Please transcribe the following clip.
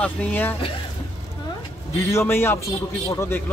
पास नहीं है, वीडियो में ही आप सूट की फोटो देख लो।